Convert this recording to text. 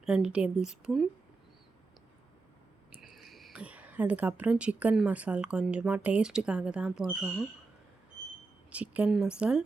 2 table spoon. அதுக்கப்புறம் chicken மசால் கொஞ்சமாக டேஸ்ட்டுக்காக தான் போடுறோம் சிக்கன் மசால்.